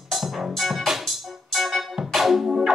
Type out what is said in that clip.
(no speech)